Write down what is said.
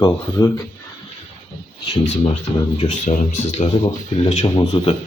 Qalxırıq. İkinci mərtəbəni göstərim sizlərə. Bax, pilləkən uzudur.